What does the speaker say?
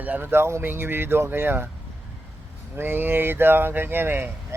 Ano daw akong humingi daw ang ganyan. Humingi daw ang ganyan eh.